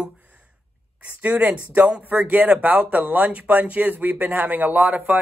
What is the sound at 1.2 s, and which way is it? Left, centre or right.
Speech, right.